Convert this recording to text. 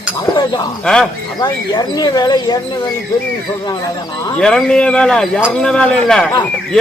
மகாராஜா, அதான் எர்ணிய வேலை எர்ணிய வேலை பெரியவங்க சொல்றாங்களா? அதானா? இரணிய வேலை, இறந்த வேலை இல்ல.